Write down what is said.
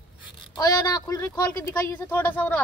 और यार ना खुल रही, खोल के दिखाइए इसे थोड़ा सा और।